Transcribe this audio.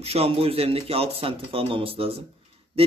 Şu an bu üzerindeki 6 santim falan olması lazım.